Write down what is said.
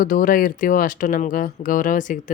ದೂರ ಇರ್ತೀವೋ ಅಷ್ಟು ನಮ್ಗೆ ಗೌರವ ಸಿಗ್ತದೆ.